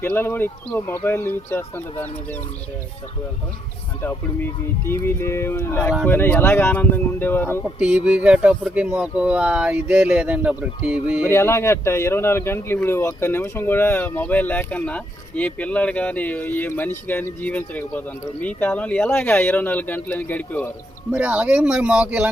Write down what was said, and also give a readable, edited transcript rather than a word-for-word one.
పిల్లలు కూడా ఎక్కువ మొబైల్ యూజ్ చేస్తుంటారు, దాని మీద ఏమైనా మీరు చెప్పగలరా? అంటే అప్పుడు మీకు ఈ టీవీలు ఏమైనా లేకపోయినా ఎలాగ ఆనందంగా ఉండేవారు? అప్పుడు టీవీ గట్టప్పటికి మాకు ఇదే లేదండి అప్పుడు టీవీ. మరి ఎలాగ 24 గంటలు ఇప్పుడు ఒక్క నిమిషం కూడా మొబైల్ లేకన్నా ఏ పిల్లాడు కానీ ఏ మనిషి కానీ జీవించలేకపోతున్నారు. మీ కాలంలో ఎలాగా 24 గంటలు గడిపేవారు? మరి అలాగే మరి మాకు.